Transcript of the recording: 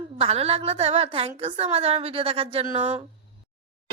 ভালো লাগলো তো এবার? Thank you so much আমার ভিডিও দেখার জন্য।